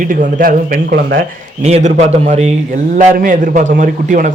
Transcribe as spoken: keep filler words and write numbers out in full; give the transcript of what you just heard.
வீட்டுக்கு வந்துட்டு, அதுவும் பெண் குழந்தை. நீ எதிர்பார்த்த மாதிரி, எல்லாருமே எதிர்பார்த்த மாதிரி குட்டி உனக்கு.